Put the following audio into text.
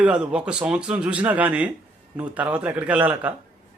కాదు, ఒక సంవత్సరం చూసినా కానీ నువ్వు తర్వాత ఎక్కడికి వెళ్ళాలక్క?